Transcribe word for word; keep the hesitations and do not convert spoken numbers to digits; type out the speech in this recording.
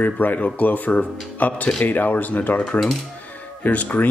Very bright, it'll glow for up to eight hours in a dark room. Here's green.